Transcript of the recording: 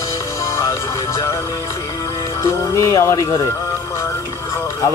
আসবে জানি ফিরে তুমি আমারই ঘরে। আমারই ঘরে।